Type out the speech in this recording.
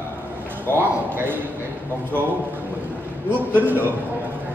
Có một cái con số mình ước tính được.